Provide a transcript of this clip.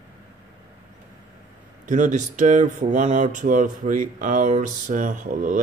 Do not disturb for 1 hour, 2 hours, 3 hours. Hold the